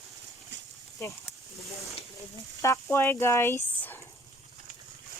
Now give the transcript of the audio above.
Okay. Takway, guys.